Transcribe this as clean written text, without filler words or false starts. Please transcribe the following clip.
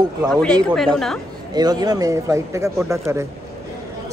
ක්ලවුඩි පොඩ්ඩක්. ඒ වගේම මේ ෆ්ලයිට් එක පොඩ්ඩක් අර.